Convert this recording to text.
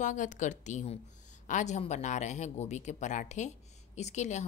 स्वागत करती हूँ। आज हम बना रहे हैं गोभी के पराठे। इसके लिए।